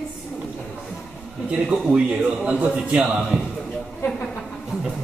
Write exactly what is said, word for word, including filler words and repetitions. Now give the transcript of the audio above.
这个阁位的咯，咱阁是正人的。